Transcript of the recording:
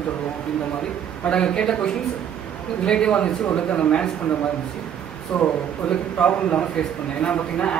வருவோம் அப்படின்ற மாதிரி. பட் அங்கே கேட்ட கொஷின்ஸ் ரிலேட்டிவாக இருந்துச்சு, ஓரளவுக்கு அந்த மேனேஜ் பண்ணுற மாதிரி இருந்துச்சு. ஸோ ஓரளவுக்கு ப்ராப்ளம் இல்லாமல் ஃபேஸ் பண்ணேன். ஏன்னா பார்த்தீங்கன்னா.